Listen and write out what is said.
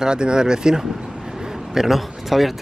La tienda del vecino, pero no, está abierto.